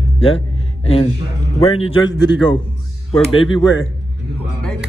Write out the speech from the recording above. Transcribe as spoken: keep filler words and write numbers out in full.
Yeah? And where in New Jersey did he go? Where, baby, where? Baby.